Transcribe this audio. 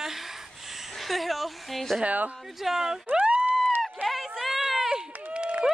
The hill. The hill. Good job. Woo! Casey!